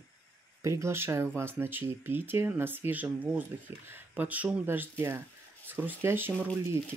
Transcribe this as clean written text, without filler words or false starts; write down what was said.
Приглашаю вас на чаепитие на свежем воздухе, под шум дождя, с хрустящим рулетиком.